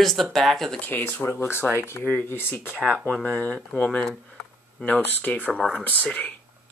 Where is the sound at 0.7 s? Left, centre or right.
Left.